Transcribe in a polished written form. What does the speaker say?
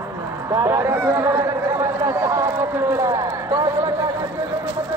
गाड्या क्रमांक 6 सुटलेला.